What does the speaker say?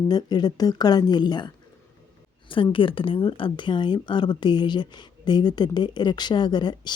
എടുത്തുകളഞ്ഞില്ല. സങ്കീർത്തനങ്ങൾ അധ്യായം 67. ദൈവത്തിന്റെ രക്ഷാകര.